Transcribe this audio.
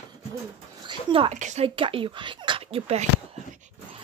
Not because I got you. I got you back.